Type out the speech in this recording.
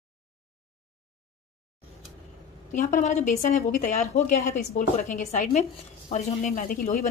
तो यहाँ पर हमारा जो बेसन है वो भी तैयार हो गया है। तो इस बोल को रखेंगे साइड में और जो हमने मैदे की लोई।